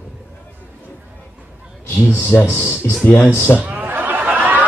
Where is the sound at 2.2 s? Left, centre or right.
Left.